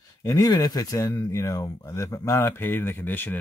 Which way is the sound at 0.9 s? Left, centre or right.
Left.